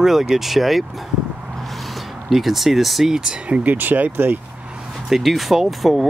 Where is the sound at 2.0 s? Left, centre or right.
Centre.